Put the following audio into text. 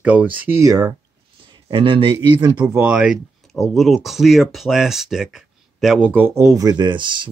Goes here, and then they even provide a little clear plastic that will go over this.